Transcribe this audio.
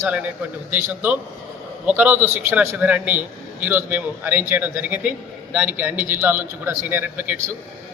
అనేటువంటి ఉద్దేశంతో ఒకరోజు శిక్షణ శిబిరాన్ని ఈరోజు మేము అరేంజ్ చేయడం జరిగింది. దానికి అన్ని జిల్లాల నుంచి కూడా సీనియర్ అడ్వకేట్స్,